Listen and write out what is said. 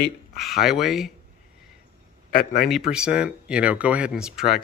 Highway at 90%, you know, go ahead and subtract.